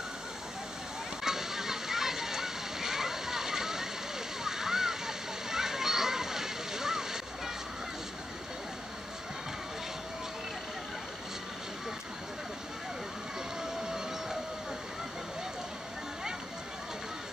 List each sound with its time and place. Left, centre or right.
1.2 s water: centre